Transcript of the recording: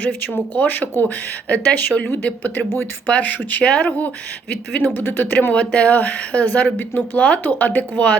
Споживчому кошику, те, що люди потребують в першу чергу, відповідно будуть отримувати заробітну плату адекватну.